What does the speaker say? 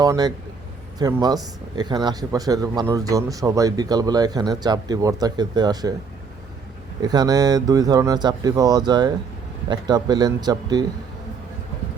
অনেক ফেমাস। এখানে আশেপাশের মানুষজন সবাই বিকালবেলা এখানে চাপটি ভর্তা খেতে আসে। এখানে দুই ধরনের চাপটি পাওয়া যায়, একটা প্লেন চাপটি।